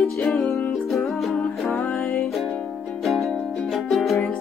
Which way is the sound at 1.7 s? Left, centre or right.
Left.